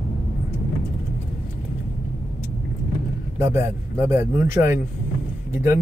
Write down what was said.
Not bad, not bad. Moonshine, you done.